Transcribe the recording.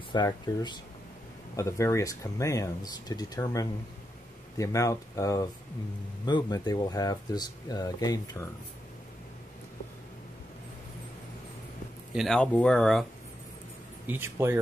Factors of the various commands to determine the amount of movement they will have this game turn. In Albuera, each player